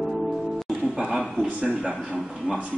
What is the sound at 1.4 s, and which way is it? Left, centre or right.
A man's voice, right.